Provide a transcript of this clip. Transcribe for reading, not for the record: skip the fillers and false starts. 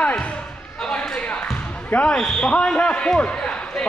Guys, behind half court.